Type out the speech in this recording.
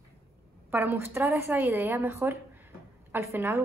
Para mostrar esa idea mejor, al final.